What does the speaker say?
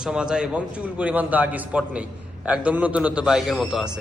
মাজা এবং চুল পরিমাণ দাগ স্পট নেই, একদম নতুন নতুন বাইকের মতো আছে।